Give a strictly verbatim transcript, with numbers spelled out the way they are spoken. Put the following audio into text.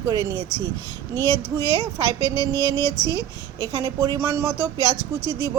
করে নিয়েছি, নিয়ে ধুয়ে ফ্রাই প্যানে নিয়ে নিয়েছি। এখানে পরিমাণ মতো পেঁয়াজ কুচি দিব।